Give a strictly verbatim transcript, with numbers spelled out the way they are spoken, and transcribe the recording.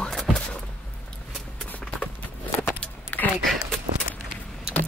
Kijk.